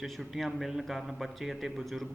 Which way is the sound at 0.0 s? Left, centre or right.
Centre.